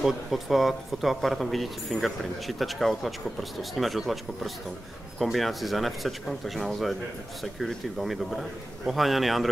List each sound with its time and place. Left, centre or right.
0.0 s speech: centre